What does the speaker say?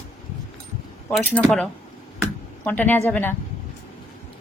পড়াশোনা করো, ফোনটা নেওয়া যাবে না।